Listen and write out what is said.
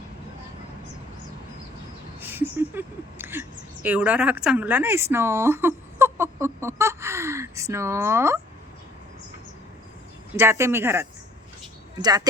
एवढा राग चांगला नाही स्नो. स्नो, जाते मी घरात जाते.